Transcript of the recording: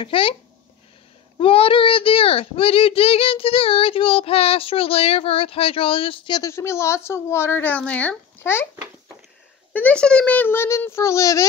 Okay? Water in the earth. When you dig into the earth, you will pass through a layer of earth. Hydrologists. Yeah, there's going to be lots of water down there. Okay? Then they said they made linen for living.